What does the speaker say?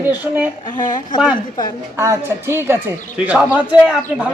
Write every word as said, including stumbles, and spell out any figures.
রেশনের হ্যাঁ, পান। আচ্ছা ঠিক আছে, সব হচ্ছে আপনি ভালো।